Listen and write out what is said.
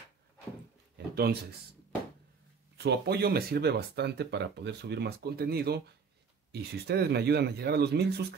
Entonces, su apoyo me sirve bastante para poder subir más contenido. Y si ustedes me ayudan a llegar a los 1000 suscriptores,